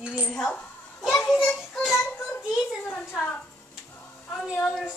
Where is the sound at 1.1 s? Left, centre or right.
Centre.